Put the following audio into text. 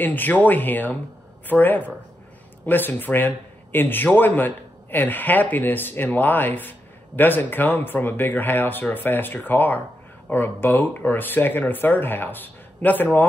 Enjoy Him forever. Listen, friend, enjoyment and happiness in life doesn't come from a bigger house or a faster car or a boat or a second or third house. Nothing wrong.